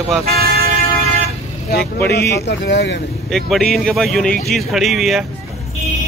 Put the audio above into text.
पास एक बड़ी इनके पास यूनिक चीज़ खड़ी हुई है।